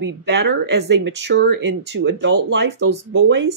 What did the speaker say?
Be better as they mature into adult life, those boys.